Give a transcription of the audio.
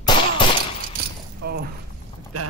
Oh, damn.